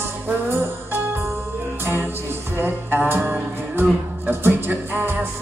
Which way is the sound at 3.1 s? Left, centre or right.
Right.